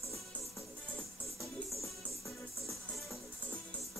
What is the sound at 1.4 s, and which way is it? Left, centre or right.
Music, centre.